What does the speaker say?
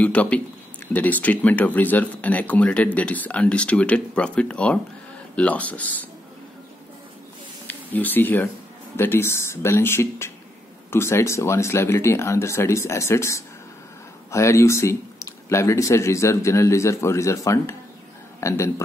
New topic, that is treatment of reserve and accumulated, that is undistributed profit or losses. You see here, that is balance sheet, two sides, one is liability, another side is assets. Here you see liability side reserve, general reserve or reserve fund, and then